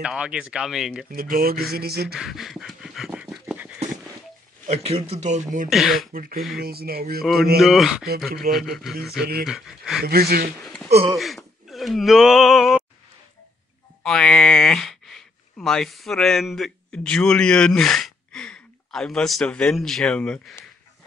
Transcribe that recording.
Dog is coming. The dog is innocent. I killed the dog, mortally awkward criminals. Now we have to run. No. We have to run. The police are here. The police are here. No! My friend Julian. I must avenge him.